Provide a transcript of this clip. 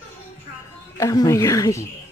Oh my gosh.